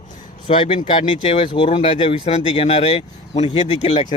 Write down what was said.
Soybean काढणीच्या वेळेस वरुण राजा विश्रांती घेणार आहे, म्हणून हे देखील लक्षात.